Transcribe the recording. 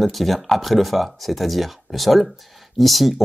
Note qui vient après le Fa, c'est-à-dire le Sol. Ici,